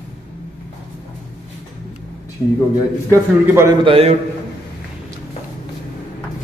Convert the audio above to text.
ठीक हो गया। इसका फ्यूल के बारे में बताएं।